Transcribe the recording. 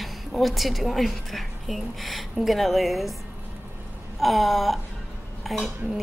What to do? I'm burning. I'm gonna lose. I